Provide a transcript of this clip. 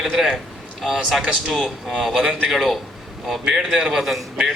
ಹೇಳಿದ್ರೆ ಸಾಕಷ್ಟು ವದಂತಿಗಳು, ಬೇಡದೇ ಇರುವ.